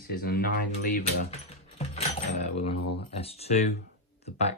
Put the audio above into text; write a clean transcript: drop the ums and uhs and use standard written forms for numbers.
This is a 9 lever Willenhall S2. The back